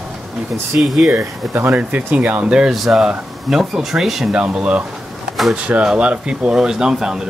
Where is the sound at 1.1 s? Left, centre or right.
Right.